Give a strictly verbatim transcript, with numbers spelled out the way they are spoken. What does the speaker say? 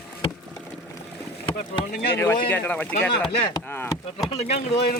Petrol ഉണ്ടെങ്കിൽ വച്ച് കയറ്റടാ, വച്ച് കയറ്റടാ. അല്ലേ? ആ. പെട്രോൾ ഉണ്ടെങ്കിൽ അങ്ങോട്ട് പോയി.